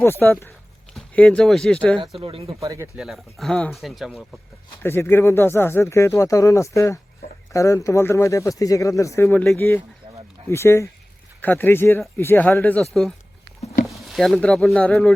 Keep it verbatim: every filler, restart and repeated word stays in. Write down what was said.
पोचतात, हे यांचं वैशिष्ट्य. सकाळचं लोडिंग दुपारी घेतलेलं आहे आपण हां त्यांच्यामुळे फक्त. तर शेतकरी बंधू, असं हसत खेळत वातावरण असतं, कारण तुम्हाला तर माहिती आहे, पस्तीस एकरात नर्सरी म्हटले की विषय खात्रीशीर, विषय हार्डच असतो. त्यानंतर आपण नारळ लोड.